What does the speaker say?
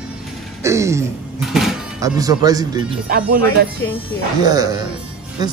Hey, I'd be surprised if they do. It's abolo that change here. Yeah.